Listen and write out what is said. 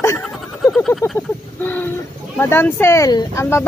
Madam Sel, ang baba.